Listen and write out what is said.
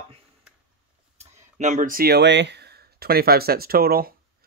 Numbered COA, 25 sets total.